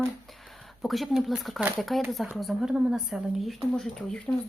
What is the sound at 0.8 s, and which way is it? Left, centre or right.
Speech, centre.